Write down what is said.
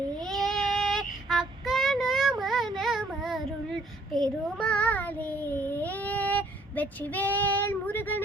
அக்கண மனமருள் பெருமாளே. வெற்றிவேல் முருகன்.